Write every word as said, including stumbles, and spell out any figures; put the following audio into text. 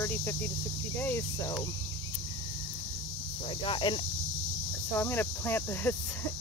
thirty, fifty to sixty days. So that's what I got. And so I'm gonna plant this.